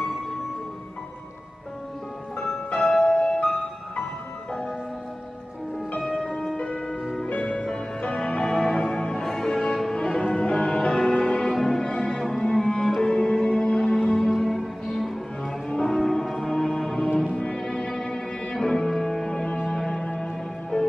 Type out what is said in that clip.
(no speech)